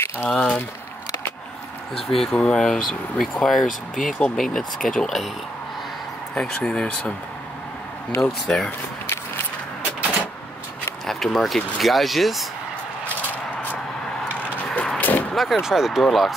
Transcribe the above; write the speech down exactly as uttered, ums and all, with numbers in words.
Um, this vehicle requires, requires vehicle maintenance schedule A. Actually, there's some notes there. Aftermarket gauges. I'm not gonna try the door locks.